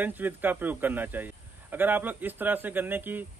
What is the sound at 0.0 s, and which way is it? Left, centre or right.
Speech, centre.